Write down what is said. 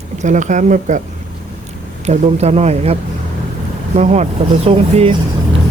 สารคามครับกับ จากโดมสาวน้อยครับ มาฮอดกับไปส่งพี่